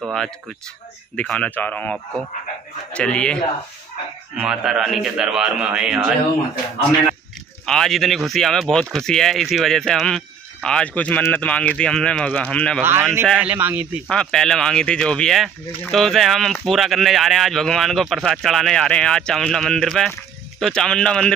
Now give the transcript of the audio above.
तो आज कुछ दिखाना चाह रहा हूँ आपको। चलिए माता रानी के दरबार में आए हैं आज। आज इतनी खुशी, हमें बहुत खुशी है, इसी वजह से हम आज कुछ मन्नत मांगी थी हमने भगवान से। पहले मांगी थी। हाँ पहले मांगी थी, जो भी है तो उसे हम पूरा करने जा रहे हैं। आज भगवान को प्रसाद चढ़ाने जा रहे हैं आज चामुंडा मंदिर पे। तो चामुंडा मंदिर।